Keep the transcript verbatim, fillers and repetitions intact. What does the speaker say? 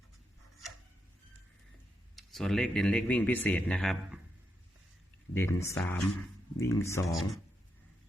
ส่วนเลขเด่นเลขวิ่งพิเศษนะครับ เด่น สาม วิ่ง สอง